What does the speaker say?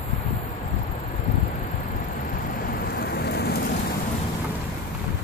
(no speech)